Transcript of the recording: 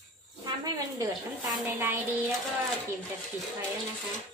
ทำให้มันเดือดน้ำตาลละลายดีแล้วก็จิ๋มจะปิดไฟแล้วนะคะ